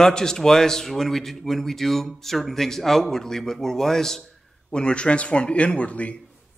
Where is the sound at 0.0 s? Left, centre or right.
Centre; by 6.1 s left.